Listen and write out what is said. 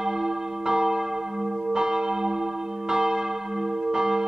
(no speech)